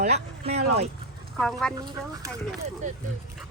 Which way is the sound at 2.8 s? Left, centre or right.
Right.